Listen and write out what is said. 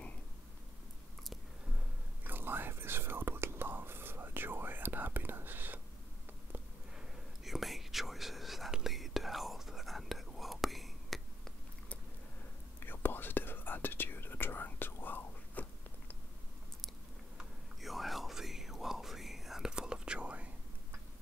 Your life is filled with love, joy, and happiness. You make choices that lead to health and well-being. Your positive attitude attracts wealth. You're healthy, wealthy, and full of joy.